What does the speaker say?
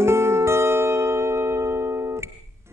(no speech)